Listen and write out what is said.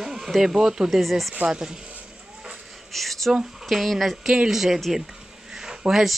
Des bottes و des espadrilles. شفتوا كاين الجديد. وهذا.